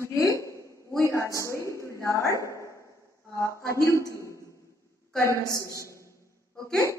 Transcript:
Today we are going to learn a new thing, conversation. Okay?